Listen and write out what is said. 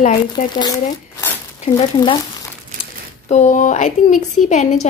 Light सा colour है, ठंडा ठंडा, तो I think mix ही पहनने चाहिए।